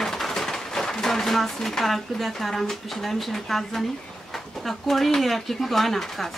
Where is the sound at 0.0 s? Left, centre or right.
Centre.